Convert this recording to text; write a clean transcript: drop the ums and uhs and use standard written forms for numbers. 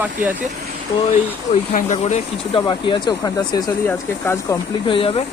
বাকি আছে, ওইখানটা করে কিছুটা বাকি আছে, ওখানটা শেষ হলেই আজকে কাজ কমপ্লিট হয়ে যাবে।